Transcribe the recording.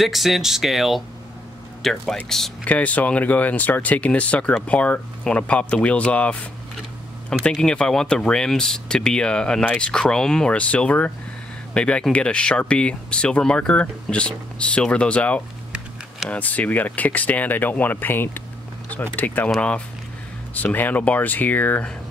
6-inch scale dirt bikes. Okay, so I'm gonna go ahead and start taking this sucker apart. I wanna pop the wheels off. I'm thinking if I want the rims to be a nice chrome or a silver, maybe I can get a Sharpie silver marker and just silver those out. Let's see, we got a kickstand I don't want to paint, so I take that one off. Some handlebars here.